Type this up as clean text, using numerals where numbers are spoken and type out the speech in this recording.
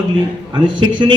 आणि शैक्षणिक.